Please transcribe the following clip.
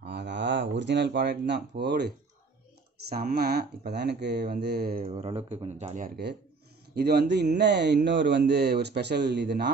ஆகா, original product தான் போடு, செம்ம. இப்போ தான் எனக்கு வந்து ஓரளவுக்கு கொஞ்சம் ஜாலியாக இருக்குது. இது வந்து இன்னொரு வந்து ஒரு ஸ்பெஷல் இதுனா.